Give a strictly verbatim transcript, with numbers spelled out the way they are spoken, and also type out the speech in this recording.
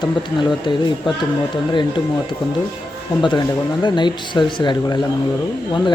ಹತ್ತೊಂಬತ್ತು ನಲವತ್ತೈದು, ಇಪ್ಪತ್ತು ಮೂವತ್ತು, ಅಂದರೆ ಎಂಟು ಮೂವತ್ತಕ್ಕೊಂದು, ಒಂಬತ್ತು ಗಂಟೆಗೊಂದು, ಅಂದರೆ ನೈಟ್ ಸರ್ವಿಸ್ ಗಾಡಿಗಳೆಲ್ಲ ಮಂಗಳೂರು ಒಂದು.